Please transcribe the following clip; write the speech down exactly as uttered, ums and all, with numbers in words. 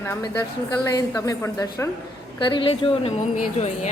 અમે દર્શન કરી લઈએ ને તમે પણ દર્શન કરી લેજો. અને મમ્મીએ જો અહીંયા.